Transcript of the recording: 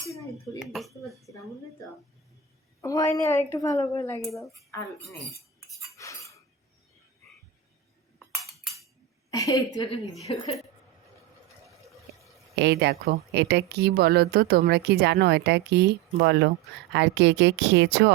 ধরে বুঝতে পারছি না, বুঝলি তো? হয়নি, আর একটু ভালো করে লাগিয়ে দাও। আর নেই। এই তোর ভিডিও। এই দেখো, এটা কি বলো তো? তোমরা কি জানো এটা কি বলো? আর কে কে খেয়েছো?